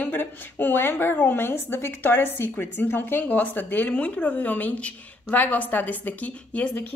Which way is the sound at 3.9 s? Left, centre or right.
Left.